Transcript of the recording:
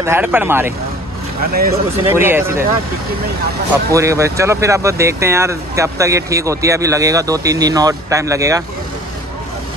Head पर मारे पूरी ऐसी तरह और पूरी। चलो फिर अब देखते हैं यार कब तक ये ठीक होती है। अभी लगेगा 2-3 दिन और टाइम लगेगा।